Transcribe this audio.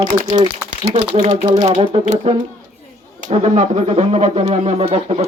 আমাদেরকে কৃতজ্ঞতার জালে আবদ্ধ করেছেন, সেজন্য আপনাদেরকে ধন্যবাদ জানিয়ে আমি আমার বক্তব্য।